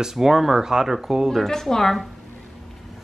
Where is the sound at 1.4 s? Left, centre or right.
Centre.